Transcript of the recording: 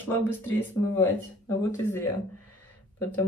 Шла быстрее смывать, а вот и зря. Потому